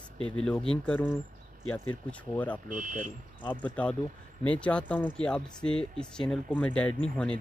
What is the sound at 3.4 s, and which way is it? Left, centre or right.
Speech, centre.